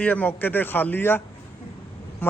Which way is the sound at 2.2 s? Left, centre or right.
Centre.